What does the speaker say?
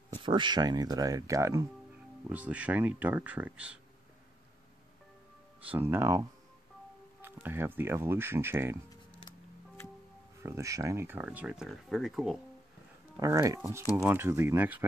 The first shiny that I had gotten was the shiny Dartrix. So now I have the evolution chain for the shiny cards right there. Very cool. All right, let's move on to the next pack.